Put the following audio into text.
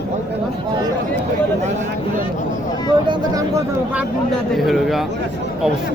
এই হলো গিয়া অবস্থা।